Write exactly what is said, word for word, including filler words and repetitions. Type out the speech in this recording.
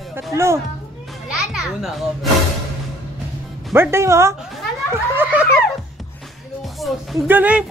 Tatlo. Wala na. Una, cobra. Birthday mo? Ang galing!